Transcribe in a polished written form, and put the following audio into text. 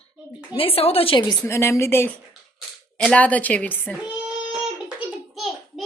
Neyse o da çevirsin. Önemli değil. Ela da çevirsin. Bitti bitti.